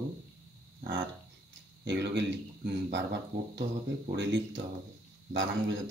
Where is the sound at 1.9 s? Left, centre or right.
Right.